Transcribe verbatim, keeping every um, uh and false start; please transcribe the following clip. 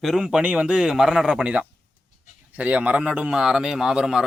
பெரும் பணி வந்து மரம் நடுற பணி தான். சரியா? மரம் நடும் அறமே மாபெரும் அறம்.